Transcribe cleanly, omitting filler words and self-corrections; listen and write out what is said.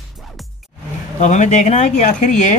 तो अब हमें देखना है कि आखिर ये